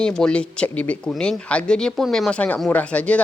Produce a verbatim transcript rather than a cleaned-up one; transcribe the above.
Boleh check di beg kuning. Harga dia pun memang sangat murah saja.